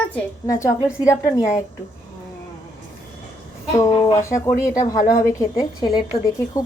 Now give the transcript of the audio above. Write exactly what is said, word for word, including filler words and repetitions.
না, চকলেট সিরাপটা নিয়ে আয় একটু। তো আশা করি এটা ভালো হবে খেতে, ছেলের তো দেখে খুব।